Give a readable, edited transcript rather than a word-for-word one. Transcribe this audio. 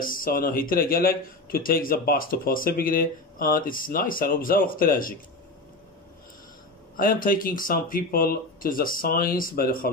Sanahîtir e gelek to take the bus to pasê bigire and it's nicer û bi zewqtir e jî. I am taking some people to the science berê xwe.